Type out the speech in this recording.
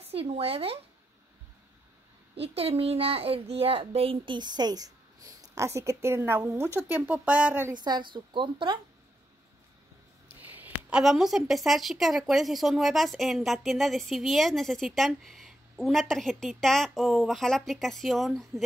19 y termina el día 26. Así que tienen aún mucho tiempo para realizar su compra. Vamos a empezar, chicas. Recuerden, si son nuevas en la tienda de CVS, necesitan una tarjetita o bajar la aplicación.